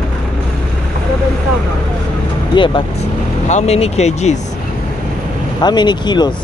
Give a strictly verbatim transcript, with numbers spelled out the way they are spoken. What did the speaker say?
Seven thousand. Yeah, but how many kgs? How many kilos?